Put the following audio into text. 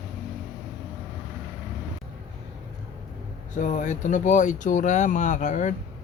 So ito na po itsura mga ka-earth.